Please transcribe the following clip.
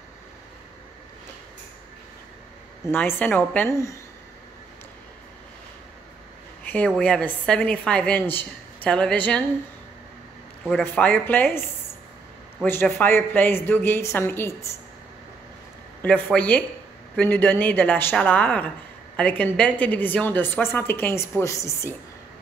Nice and open. Here we have a 75-inch television with a fireplace, which the fireplace do give some heat. Le foyer peut nous donner de la chaleur avec une belle télévision de 75 pouces ici.